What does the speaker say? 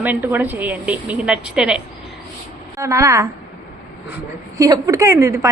Comment కూడా చేయండి మీకు నచ్చితేనే. నానా, ఎప్పటికైంది ఇది?